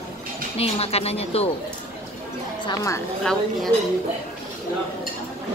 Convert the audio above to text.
Nih makanannya tuh sama lauknya.